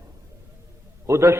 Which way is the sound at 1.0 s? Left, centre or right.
Right.